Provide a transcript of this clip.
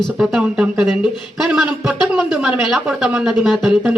పోతా ఉంటాం కదండి. కానీ మనం పుట్టక ముందు మనం ఎలా పుడతామన్నది మన తల్లిదండ్రులు.